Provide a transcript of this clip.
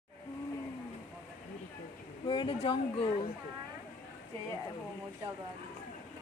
We're in the jungle.